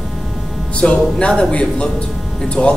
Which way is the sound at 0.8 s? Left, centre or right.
Left.